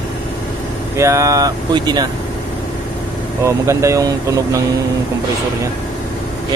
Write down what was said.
Kaya pwede na. Oh, maganda yung tunog ng compressor niya.